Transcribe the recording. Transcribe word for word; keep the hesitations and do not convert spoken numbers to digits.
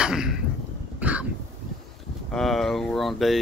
Uh, we're on day.